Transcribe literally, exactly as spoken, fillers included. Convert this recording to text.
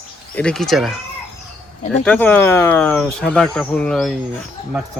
এটা কি চারা? এটা তো সাদা একটা ফুল, ওই নাকচা।